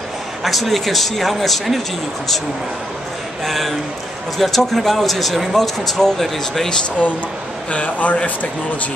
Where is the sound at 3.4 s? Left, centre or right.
Centre.